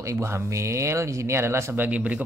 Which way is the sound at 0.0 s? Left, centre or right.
Right.